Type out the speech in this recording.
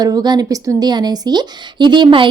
బరువుగా అనిపిస్తుంది అనేసి. ఇది.